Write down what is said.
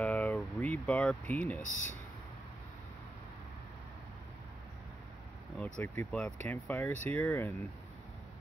Rebar Penis. It looks like people have campfires here and